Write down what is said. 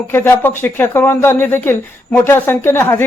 मुख्याध्यापक, शिक्षकवृंदांनी देखील मोठ्या संख्येने हजेरी.